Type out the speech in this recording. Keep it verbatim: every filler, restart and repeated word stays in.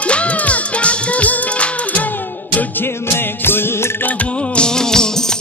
या क्या कहूँ है? तुझे मैं गुल कहूँ।